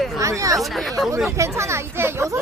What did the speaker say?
아니야, 언니. 언니 괜찮아. 이제 6.